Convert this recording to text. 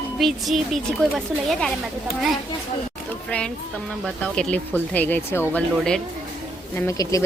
બીજી કોઈ વસ્તુ લઈએ ત્યારે મળું તમને. તો ફ્રેન્ડ્સ, તમને બતાવો કેટલી ફૂલ થઈ ગઈ છે, ઓવરલોડેડ, ને અમે કેટલી.